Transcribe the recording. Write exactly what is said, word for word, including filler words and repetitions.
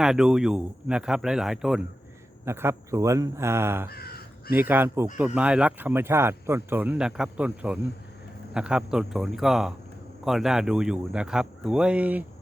น่าดูอยู่นะครับหลาย ๆ ต้น นะครับ สวนอ่า มีการปลูกต้นไม้รักธรรมชาติต้นสนนะครับ ต้นสน นะครับ ต้นสนก็ก็น่าดูอยู่นะครับ สวย